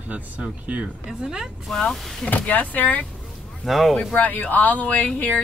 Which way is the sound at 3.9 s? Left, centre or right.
Left.